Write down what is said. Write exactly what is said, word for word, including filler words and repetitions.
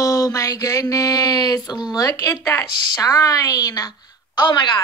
Oh my goodness, look at that shine. Oh my God.